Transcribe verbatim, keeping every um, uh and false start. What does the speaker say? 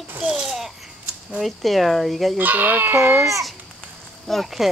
There. Right there. You got your door closed? Yeah. Okay.